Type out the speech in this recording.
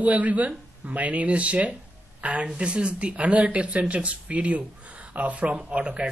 Hello everyone, my name is Jay and this is the another tips and tricks video from AutoCAD.